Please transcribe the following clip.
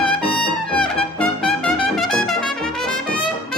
(no speech)